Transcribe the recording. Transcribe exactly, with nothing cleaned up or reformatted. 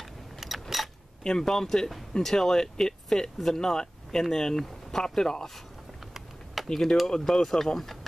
and bumped it until it, it fit the nut and then popped it off. You can do it with both of them.